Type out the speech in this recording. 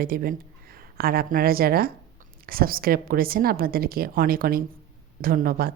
দেবেন। আর আপনারা যারা সাবস্ক্রাইব করেছেন আপনাদেরকে অনেক অনেক ধন্যবাদ।